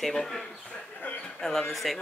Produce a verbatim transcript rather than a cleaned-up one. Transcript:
Table. I love this table.